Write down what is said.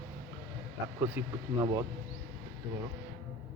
রাক্ষসী প্রতিমা বধ দেখতে পারো।